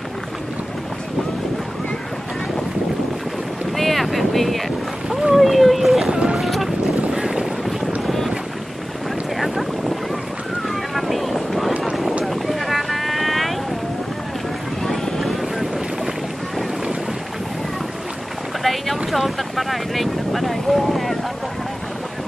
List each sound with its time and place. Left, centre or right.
3.7 s boat: centre
6.1 s boat: right
6.4 s boat: centre
10.7 s boat: centre
11.8 s a sound: centre
12.3 s boat: centre
14.8 s boat: centre
18.6 s boat: centre